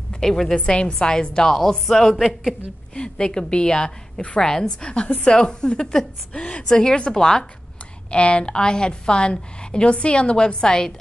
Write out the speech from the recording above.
They were the same size dolls, so they could be friends. So here's the block, and I had fun. And you'll see on the website.